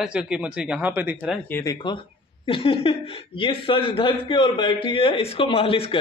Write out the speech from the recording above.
जो कि मुझे यहाँ पे दिख रहा है, ये देखो ये सज धज के और बैठी है, इसको मालिश कर।